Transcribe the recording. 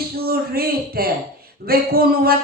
Служити, виконувати.